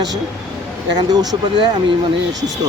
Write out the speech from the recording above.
আসে, এখান থেকে ওষুধপাতি দেয়, আমি মানে সুস্থ।